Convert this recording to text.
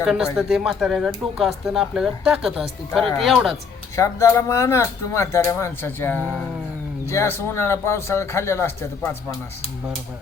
नसतं ते म्हाताऱ्याकडे डोकं असतं ना आपल्याकडे ताकद असते, फरक एवढाच. शब्दाला मान असतो म्हाताऱ्या माणसाच्या. जे असं उन्हाळा पावसाळा खाल्लेला असतात 5-50. बरोबर.